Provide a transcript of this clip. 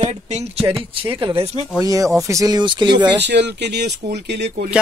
Red, pink, cherry, 6 colour है इसमें। और ये ऑफिशियल यूज के लिए, ऑफिशियल के लिए, स्कूल के लिए, कॉलेज।